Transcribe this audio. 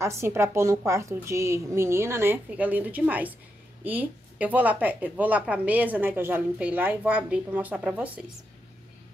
Assim, pra pôr no quarto de menina, né? Fica lindo demais. E eu vou lá pra mesa, né? Que eu já limpei lá e vou abrir pra mostrar pra vocês.